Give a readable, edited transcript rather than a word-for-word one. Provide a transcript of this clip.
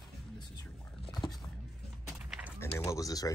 And this is your wired music stand. And then what was this right